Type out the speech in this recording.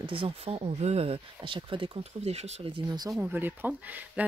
Des enfants, on veut, à chaque fois dès qu'on trouve des choses sur les dinosaures, on veut les prendre. Là,